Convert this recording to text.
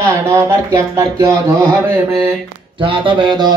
మర్త్యం మర్త్యో జోహవే మే జాతవేదో.